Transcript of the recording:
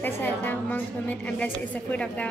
Blessed art thou amongst women, and blessed is the fruit of thy